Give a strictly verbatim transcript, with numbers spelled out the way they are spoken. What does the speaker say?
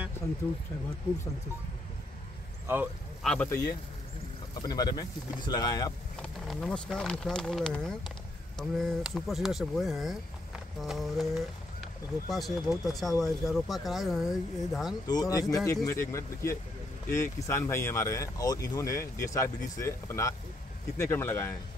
संतुष्ट है, भरपूर संतुष्ट है। और आप बताइए अपने बारे में, किस विधि से लगाए हैं आप? नमस्कार, मुखियाल बोल रहे हैं। हमने सुपर सीडर से बोए हैं और रोपा से बहुत अच्छा हुआ है। इसका रोपा कराए हुए हैं ये धान। तो एक मिनट एक मिनट एक मिनट देखिए, ये किसान भाई हमारे हैं और इन्होंने D S R विधि से अपना कितने एकड़ में लगाए हैं?